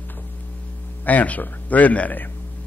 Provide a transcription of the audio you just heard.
Answer, there isn't any.